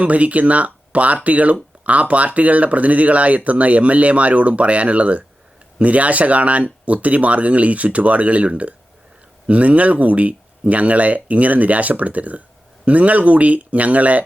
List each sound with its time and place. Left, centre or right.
0.0 s speech: right